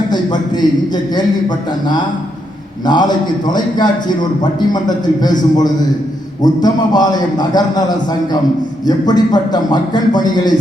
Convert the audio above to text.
பற்றி இங்கே கேள்விப்பட்டேன்னா நாளைக்கு தொலைக்காட்சியில் ஒரு பட்டிமன்றத்தில் பேசும் பொழுது உத்தமபாளையம் நகர்நல சங்கம் எப்படிப்பட்ட மக்கள் பணிகளை